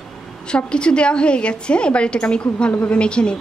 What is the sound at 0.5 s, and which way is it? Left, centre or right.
A woman's voice, centre.